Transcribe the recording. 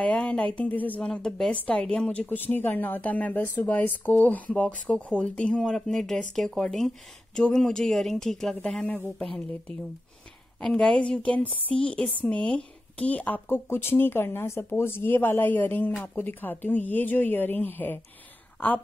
And I think this is one of the best idea. मुझे कुछ नहीं करना होता, मैं बस सुबह इसको बॉक्स को खोलती हूँ और अपने ड्रेस के अकॉर्डिंग जो भी मुझे इयरिंग ठीक लगता है मैं वो पहन लेती हूँ। And guys you can see इसमें कि आपको कुछ नहीं करना। सपोज ये वाला इयरिंग मैं आपको दिखाती हूँ, ये जो इयरिंग है आप